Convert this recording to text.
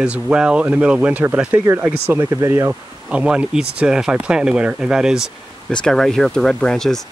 As well in the middle of winter, but I figured I could still make a video on one easy to identify plant in the winter, and that is this guy right here with the red branches.